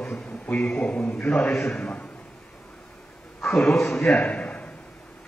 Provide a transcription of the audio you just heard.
不亦说乎？你知道这是什么？刻舟求剑是吧？